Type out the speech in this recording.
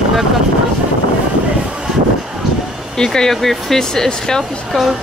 Welke kant is het? Hier kan je ook weer vissen en schelpjes kopen.